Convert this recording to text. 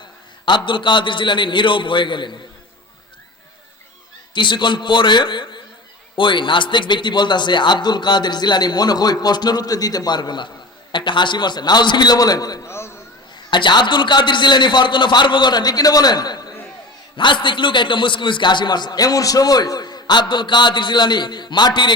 আব্দুল কাদের জিলানী নীরব হয়ে গেলেন। কিছুক্ষণ পরে ওই নাস্তিক ব্যক্তি বলতাছে, আব্দুল কাদের জিলানী মনে হয় প্রশ্নের উত্তর দিতে পারবে না। একটা হাসি মারছে, নাউজুবিল্লাহ বলেন। আচ্ছা, আব্দুল কাদের জিলানী পারতো না, পারবো কটা, ঠিক কিনা বলেন? নাস্তিক লোক একটা মুসকি মুসকি হাসি মারছে। এমন সময় আব্দুল কাদের জিলানী মাটির